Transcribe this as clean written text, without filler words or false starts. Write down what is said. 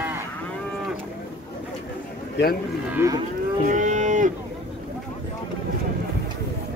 Kendi bilir.